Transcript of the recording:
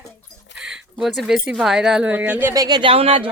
বলছে বেশি ভাইরাল হয়ে গেল। বেগে যাও না।